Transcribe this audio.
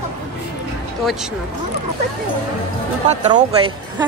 Точно. Ну, потрогай.